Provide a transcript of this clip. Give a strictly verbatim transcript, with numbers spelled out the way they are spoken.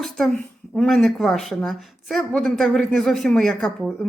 Капуста у мене квашена. Це, будемо так говорити, не зовсім моя капуста.